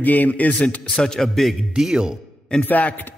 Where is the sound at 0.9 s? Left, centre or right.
Centre.